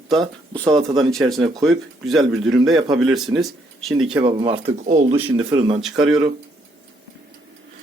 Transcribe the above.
Da bu salatadan içerisine koyup güzel bir dürüm de yapabilirsiniz. Şimdi kebabım artık oldu. Şimdi fırından çıkarıyorum.